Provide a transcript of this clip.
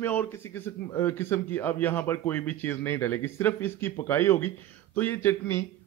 और किसी किस्म की अब यहाँ पर कोई भी चीज़ नहीं डलेगी, सिर्फ इसकी पकाई होगी। तो ये चटनी।